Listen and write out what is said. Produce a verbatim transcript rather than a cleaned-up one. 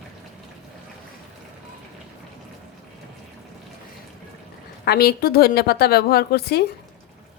আমি একটু ধনিয়া পাতা ব্যবহার করছি।